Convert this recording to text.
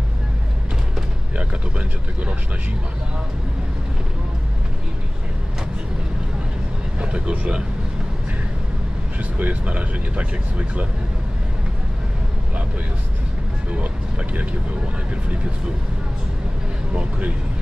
Jaka to będzie tegoroczna zima. Dlatego, że wszystko jest na razie nie tak jak zwykle. Lato było takie, jakie było. Najpierw lipiec był mokry i